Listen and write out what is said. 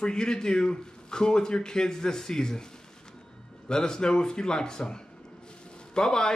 For you to do cool with your kids this season. Let us know if you like some. Bye-bye.